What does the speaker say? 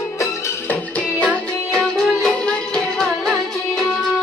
पिया पिया बोले मत वाला जिया।